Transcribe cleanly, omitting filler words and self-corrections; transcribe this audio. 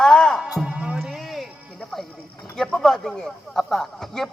என்னப்பா இது? எப்ப பாத்தீங்க அப்பா?